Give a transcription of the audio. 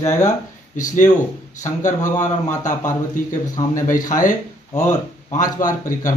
जाएगा। इसलिए वो शंकर भगवान और माता पार्वती के सामने बैठाए और 5 बार परिक्रमा।